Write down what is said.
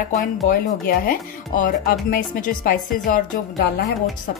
Coin boil हो गया है और अब मैं इसमें जो स्पाइसेस और जो डालना है वो सब।